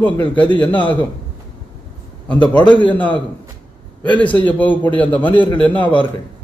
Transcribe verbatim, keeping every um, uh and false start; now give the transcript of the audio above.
குடும்பங்கள் கதி என்ன ஆகும்? அந்த படகு என்ன ஆகும்? வேலை செய்ய போகக்கூடிய அந்த மனிதர்கள் என்ன ஆவார்கள்?